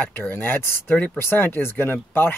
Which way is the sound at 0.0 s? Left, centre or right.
Left.